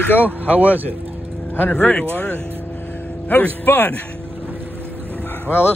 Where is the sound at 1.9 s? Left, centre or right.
Left.